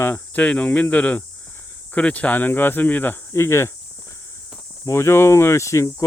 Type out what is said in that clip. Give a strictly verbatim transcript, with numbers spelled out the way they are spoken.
저희 농민들은 그렇지 않은 것 같습니다. 이게 모종을 심고.